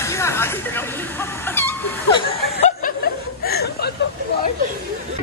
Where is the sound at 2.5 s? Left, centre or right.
Left.